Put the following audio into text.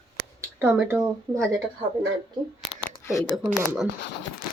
Tomato ভাজাটা খাবে না আর কি। এই দেখুন মামা।